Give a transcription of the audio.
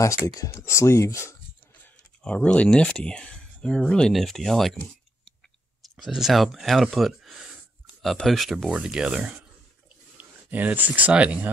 Plastic sleeves are really nifty. They're really nifty. I like them. So this is how to put a posterboard together. And it's exciting.